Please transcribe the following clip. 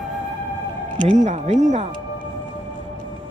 Venga, venga.